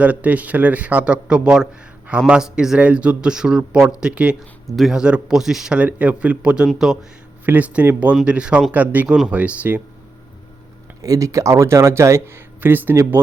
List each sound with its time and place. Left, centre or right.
0.0 s a man's voice: right
4.4 s speech: centre
4.9 s speech: centre
7.4 s a man's voice: right
9.0 s speech: centre
9.3 s a man's voice: right
11.0 s speech: right
12.5 s a man's voice: right